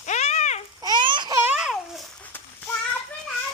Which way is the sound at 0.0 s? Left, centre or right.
Left.